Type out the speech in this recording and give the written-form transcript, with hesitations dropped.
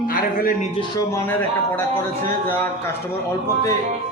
RFL এর নিজস্ব মানের একটা প্রোডাক্ট করেছে, যা কাস্টমার অল্পতে।